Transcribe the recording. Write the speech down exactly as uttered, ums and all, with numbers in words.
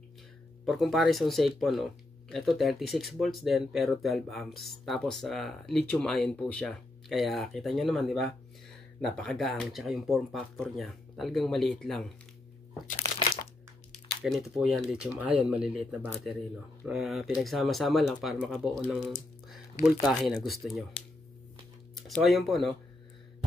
For comparison sake po, no, ito thirty-six volts din pero twelve amps. Tapos uh, lithium ion po siya. Kaya kita nyo naman, di ba? Napakagaang, tsaka yung form factor niya talagang maliit lang. Ganito po yan, lithium ion, maliliit na battery, no? Uh, pinagsama-sama lang para makabuo ng voltahe na gusto nyo. So ayun po, no.